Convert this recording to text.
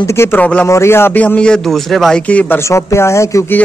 की प्रॉब्लम हो रही है। अभी हम ये दूसरे भाई की वर्कशॉप पे आए हैं क्योंकि ये